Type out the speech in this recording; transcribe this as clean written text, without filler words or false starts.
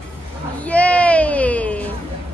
Yay!